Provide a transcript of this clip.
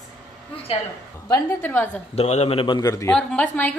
चलो बंद है दरवाजा। दरवाजा मैंने बंद कर दिया। और बस।